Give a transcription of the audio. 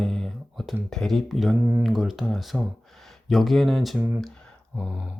어떤 대립 이런 걸 떠나서 여기에는 지금